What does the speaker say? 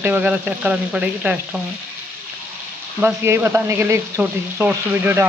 वगैरह चेक करानी पड़ेगी टेस्टों में। बस यही बताने के लिए एक छोटी सी शॉर्ट्स वीडियो डाल।